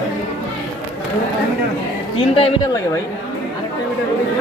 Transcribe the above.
তিনটা মিটার লাগে ভাই।